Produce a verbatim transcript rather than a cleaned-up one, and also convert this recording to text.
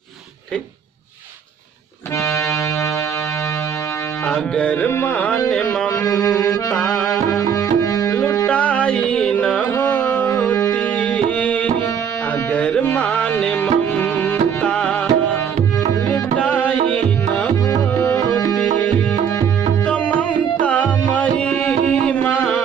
ठीक। अगर मान ममता लुटाई न होती, अगर मान ममता लुटाई न होती, तो ममता मई माँ।